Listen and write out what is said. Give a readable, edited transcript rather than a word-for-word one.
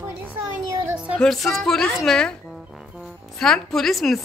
Polis oynuyoruz. Hırsız polis mi? Sen polis misin?